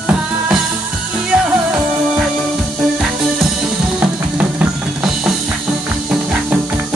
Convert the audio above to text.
(no speech)